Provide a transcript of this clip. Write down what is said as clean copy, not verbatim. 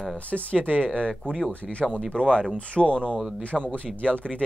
Se siete curiosi, diciamo, di provare un suono, diciamo così, di altri